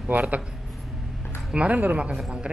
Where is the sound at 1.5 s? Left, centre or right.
Right.